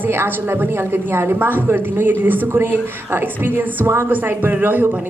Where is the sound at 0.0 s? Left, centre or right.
Right.